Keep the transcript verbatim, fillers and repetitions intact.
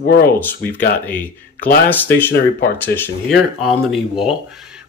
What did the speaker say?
Worlds. We've got a glass stationary partition here on the knee wall.